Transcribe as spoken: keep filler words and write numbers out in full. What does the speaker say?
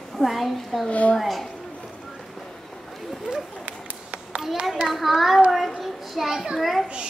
Christ the Lord. I am the hardworking shepherd.